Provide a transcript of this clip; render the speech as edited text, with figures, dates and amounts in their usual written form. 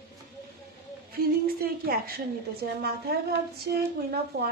Feelings থেকে কি action নিতে চায়? মাথায় ভাবছে কুইন অফ।